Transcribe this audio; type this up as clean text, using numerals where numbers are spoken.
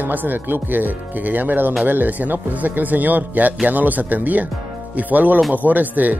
Más en el club que querían ver a Don Abel, le decían, no, pues es aquel señor, ya no los atendía. Y fue algo a lo mejor.